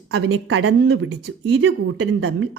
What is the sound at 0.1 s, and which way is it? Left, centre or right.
Speech, right.